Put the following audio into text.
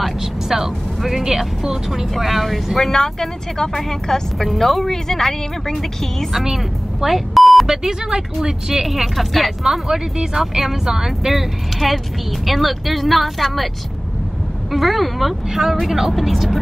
Watch. So we're going to get a full 24 hours in. We're not going to take off our handcuffs for no reason. I didn't even bring the keys. I mean, what? But these are like legit handcuffs, guys. Yes. Mom ordered these off Amazon. They're heavy. And look, there's not that much room. How are we going to open these to put